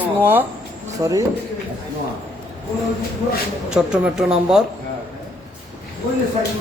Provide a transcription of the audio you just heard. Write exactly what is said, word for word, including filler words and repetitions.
Noah, sorry, Chattogram metro number.